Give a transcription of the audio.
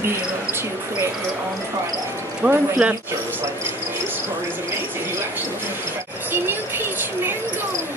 Be able to create your own product. One left. Was like, this card is amazing. You actually The new peach mango.